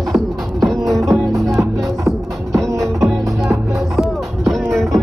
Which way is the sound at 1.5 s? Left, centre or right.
Right.